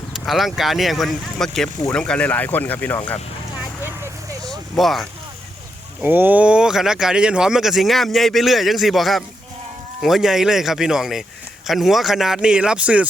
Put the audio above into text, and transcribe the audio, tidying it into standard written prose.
อลังการเนี่ย เพิ่นมาเก็บกู้นำกันหลายๆ คนครับพี่น้องครับ บ่ โอ้ คันอากาศเย็นๆ หอมมันก็สิงามใหญ่ไปเรื่อยจังซี่บ่ครับ หัวใหญ่เลยครับพี่น้องนี่ คันหัวขนาดนี้รับซื้อ